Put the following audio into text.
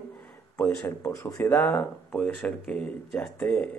Puede ser por suciedad, puede ser que ya esté.